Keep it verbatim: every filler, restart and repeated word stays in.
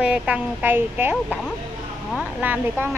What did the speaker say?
Về cần cày kéo cổng. Đó, làm thì con.